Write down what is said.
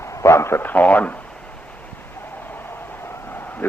ความสะท้อน หรื